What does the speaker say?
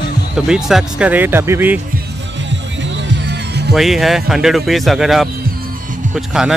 तो बीच सैक्स का रेट अभी भी वही है, 100 रुपीज़। अगर आप कुछ खाना